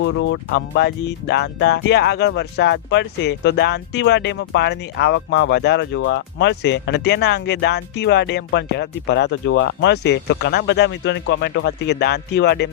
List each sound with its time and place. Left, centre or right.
0.0 s speech: left